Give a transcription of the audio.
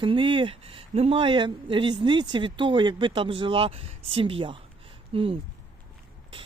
Немає різниці від того, якби там жила сім'я. Ну,